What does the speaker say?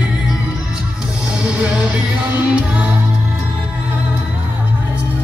Arabian Nights.